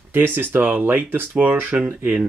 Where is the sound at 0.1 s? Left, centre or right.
Right.